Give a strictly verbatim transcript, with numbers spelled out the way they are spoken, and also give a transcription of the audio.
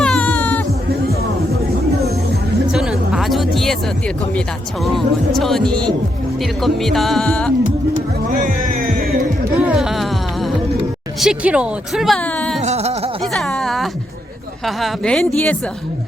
저는 아주 뒤에서 뛸 겁니다. 천천히 뛸 겁니다. 아, 십 킬로미터 출발! 뛰자! 하하, 맨 뒤에서.